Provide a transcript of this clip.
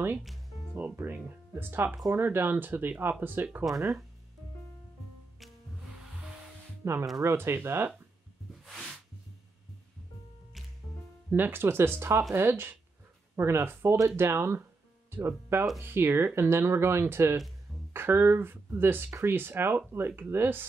So we'll bring this top corner down to the opposite corner. Now I'm going to rotate that. Next, with this top edge, we're going to fold it down to about here, and then we're going to curve this crease out like this.